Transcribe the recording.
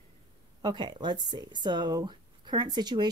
Okay, let's see. So current situation.